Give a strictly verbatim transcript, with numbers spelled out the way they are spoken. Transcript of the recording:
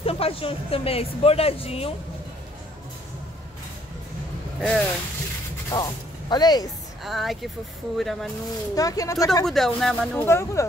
Estampadinho aqui também, esse bordadinho. É. Ó, olha esse. Ai, que fofura, Manu. Então aqui na Tudo algodão, né, Manu? Tudo algodão.